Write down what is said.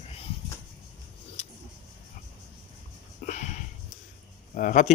ครับ